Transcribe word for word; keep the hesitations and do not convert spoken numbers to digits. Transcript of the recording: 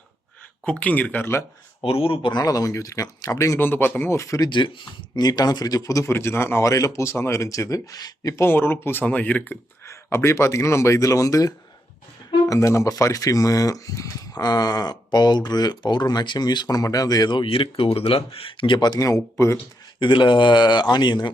Cooking இருக்கார்ல, அவர் ஊருக்கு போகிறனால அதை வாங்கி வச்சுருக்கேன். அப்படிங்கிட்டு வந்து பார்த்தோம்னா ஒரு ஃப்ரிட்ஜு, நீட்டான ஃப்ரிட்ஜு, புது ஃப்ரிட்ஜு தான். நான் வரையில புதுசாக தான் இருந்துச்சு இது. இப்போ ஓரளவு புதுசாக தான் இருக்குது. அப்படியே பார்த்தீங்கன்னா நம்ம இதில் வந்து அந்த நம்ம perfume, powder powder maximum use பண்ண மாட்டேன். அது ஏதோ இருக்குது ஒரு இதில். இங்கே பார்த்தீங்கன்னா உப்பு, இதில் ஆனியனு.